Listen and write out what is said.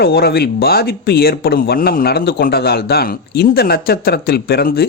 உறவில் பாதிப்பு ஏற்படும் வண்ணம் நடந்து கொண்டதால் தான் இந்த நட்சத்திரத்தில் பிறந்து